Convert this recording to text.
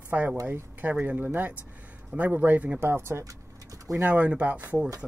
Fayaway, Kerry and Lynette, and they were raving about it. We now own about 4 of them.